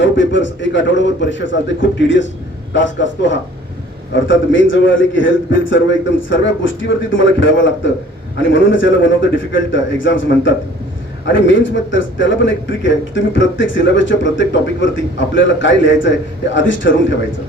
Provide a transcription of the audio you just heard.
9 papers, एक आठवड्यावर परीक्षा चालते. खूप टीडियस टास्क असतो हा. अर्थात मेन जवळ आले की हेल्थ बिल सर्व एकदम सर्व गोष्टीवरती तुम्हाला खेळावं लागतं आणि म्हणूनच याला one of the difficult exams म्हणतात. आणि मेन्समध्ये त्याला पण एक ट्रिक आहे की तुम्ही प्रत्येक सिलेबसच्या प्रत्येक टॉपिकवरती आपल्याला काय लिहायचं आहे हे आधीच ठरवून ठेवायचं.